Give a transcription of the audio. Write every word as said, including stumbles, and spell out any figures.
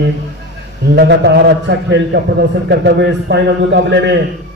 लगातार अच्छा खेल का प्रदर्शन करते हुए इस फाइनल मुकाबले में।